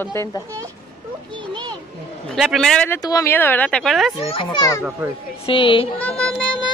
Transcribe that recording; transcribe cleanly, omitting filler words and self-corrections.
Contenta. La primera vez le tuvo miedo, ¿verdad? ¿Te acuerdas? Sí.